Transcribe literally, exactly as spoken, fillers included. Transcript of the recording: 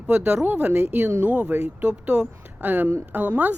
Подарований і новий. Тобто ем, алмаз.